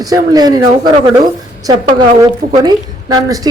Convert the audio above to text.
పరిచయం లేని నౌకరొకడు చెప్పగా ఒప్పుకొని నన్ను.